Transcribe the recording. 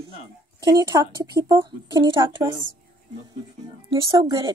Can you talk to people? Can you talk to us? You're so good at